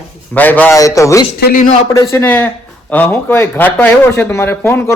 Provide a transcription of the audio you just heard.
ભાઈ ભાઈ, તો 20 થેલીનો આપણે છે ને શું કહેવાય, ઘાટો આવ્યો છે, તો મારે ફોન.